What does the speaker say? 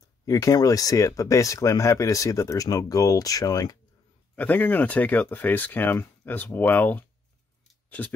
You can't really see it, but basically I'm happy to see that there's no gold showing. I think I'm going to take out the face cam as well, just